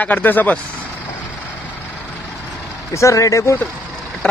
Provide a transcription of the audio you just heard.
कर दे सब बस। इस रेडे को।